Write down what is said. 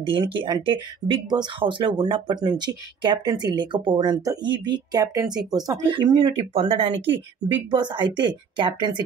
దేనికి అంటే big boss హౌస్లో ఉన్నప్పటి నుంచి క్యాప్టెన్సీ లేకపోవడంతో ఈ వీక్ క్యాప్టెన్సీ కోసం ఇమ్యూనిటీ పొందడానికి బిగ్ బాస్ అయితే క్యాప్టెన్సీ.